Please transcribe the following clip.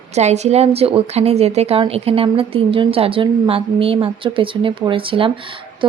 চাইছিলাম যে ওখানে যেতে, কারণ এখানে আমরা তিনজন চারজন মেয়ে মাত্র পেছনে পড়েছিলাম। তো।